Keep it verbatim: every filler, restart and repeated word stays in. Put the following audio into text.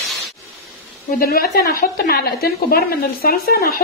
ودلوقتي أنا هحط معلقتين كبار من الصلصه. أنا هحط.